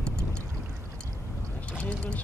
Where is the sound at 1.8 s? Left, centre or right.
Centre.